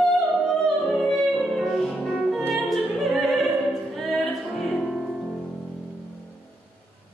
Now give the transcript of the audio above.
Entblättert hin.